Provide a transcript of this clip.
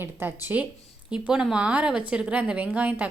எடுத்தாச்சு. இப்போது நம்ம ஆற வச்சுருக்கிற அந்த வெங்காயம்.